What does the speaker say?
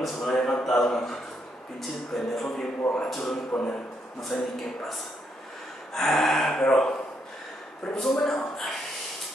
Seguro hay fantasmas. Pinches pendejos bien borrachos van a poner. No sé ni qué pasa. Ah, pero pues son buena onda.